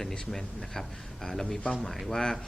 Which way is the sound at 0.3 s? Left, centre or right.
Centre.